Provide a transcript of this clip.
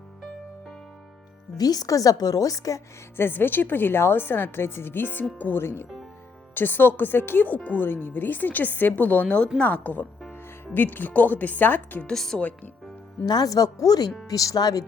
Військо Запорозьке зазвичай поділялося на 38 куренів. Число козаків у курені в різні часи було неоднаковим – від кількох десятків до сотні. Назва курінь пішла від